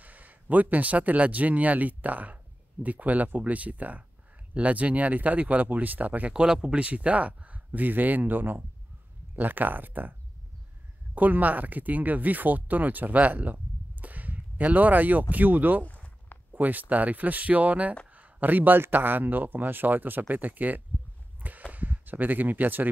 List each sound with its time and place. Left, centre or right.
0.0 s speech: right
6.3 s speech: centre; by 10.1 s right
11.1 s speech: right
15.8 s a sound: left
16.5 s speech: right
21.4 s a sound: right
21.7 s speech: right